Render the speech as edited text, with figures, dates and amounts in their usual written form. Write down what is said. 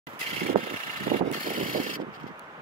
(no speech)